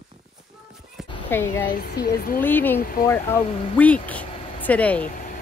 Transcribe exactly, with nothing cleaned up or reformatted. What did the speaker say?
Okay, you guys, he is leaving for a week today.